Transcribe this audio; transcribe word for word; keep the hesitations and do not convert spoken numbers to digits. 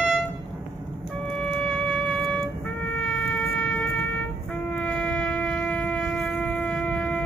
(no speech)